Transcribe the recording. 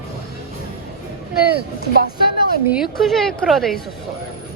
근데 그 맛 설명에 밀크쉐이크라 돼 있었어.